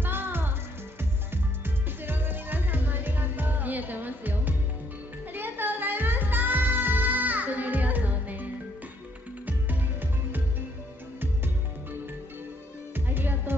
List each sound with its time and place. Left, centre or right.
0.0 s music: right
2.0 s music: right
9.5 s music: right
12.9 s music: right